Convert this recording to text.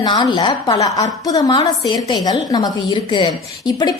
நாள்ல பல அற்புதமான சேர்க்கைகள் நமக்கு இருக்கு. இப்படி.